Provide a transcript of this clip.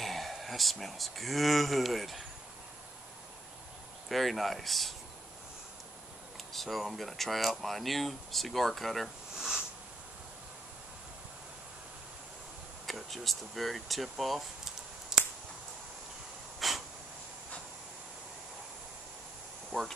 That smells good. Very nice. So I'm going to try out my new cigar cutter. Cut just the very tip off. Worked.